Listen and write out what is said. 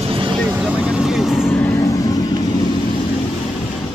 Please, Jamaican please.